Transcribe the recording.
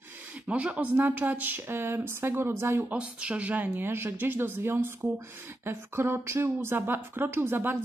Może oznaczać swego rodzaju ostrzeżenie, że gdzieś do związku wkroczył za bardzo.